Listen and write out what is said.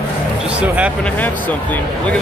Just so happen to have something. Look at